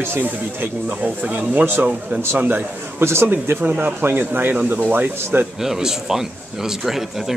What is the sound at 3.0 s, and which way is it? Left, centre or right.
Speech, right.